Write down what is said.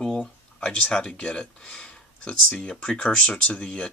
Cool. I just had to get it. So it's the precursor to the